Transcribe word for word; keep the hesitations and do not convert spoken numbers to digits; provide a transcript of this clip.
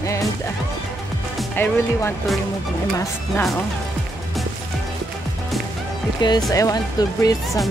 And I really want to remove my mask now because I want to breathe some.